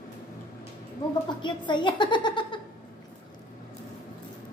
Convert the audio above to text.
Buga pa cute saya.